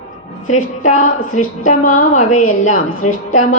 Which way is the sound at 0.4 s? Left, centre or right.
Left.